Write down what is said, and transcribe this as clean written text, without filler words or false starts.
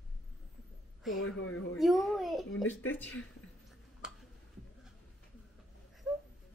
Хөөй хөөй хөөй. Юу вэ? Үнэртэй ч.